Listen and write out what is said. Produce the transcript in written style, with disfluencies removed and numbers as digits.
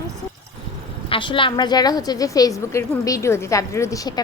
আসলে আমরা যারা হচ্ছে যে ফেসবুকে এরকম ভিডিও দিই তাদের উদ্দেশ্যে একটা।